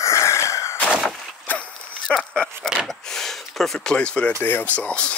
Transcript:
Perfect place for that damn sauce.